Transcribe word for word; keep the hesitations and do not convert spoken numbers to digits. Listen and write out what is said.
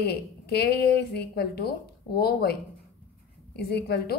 K A is equal to O Y is equal to.